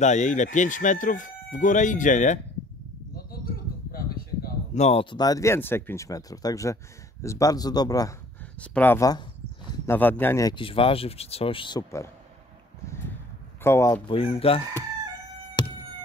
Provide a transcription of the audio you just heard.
Daje ile? 5 metrów w górę idzie, nie? No do drutów prawie sięgało. No, to nawet więcej jak 5 metrów. Także to jest bardzo dobra sprawa. Nawadnianie jakichś warzyw czy coś, super. Koła od Boeinga.